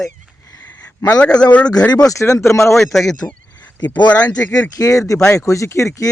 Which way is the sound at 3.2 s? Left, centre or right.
Left.